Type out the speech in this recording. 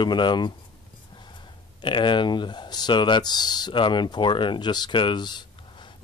Aluminum. And so that's important just because